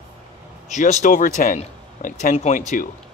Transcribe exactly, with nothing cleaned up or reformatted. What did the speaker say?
Just over ten, like ten point two.